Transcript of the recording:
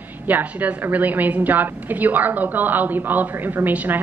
Yeah, she does a really amazing job. If you are local, I'll leave all of her information. I